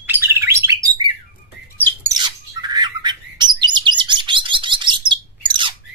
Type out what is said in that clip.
(no speech)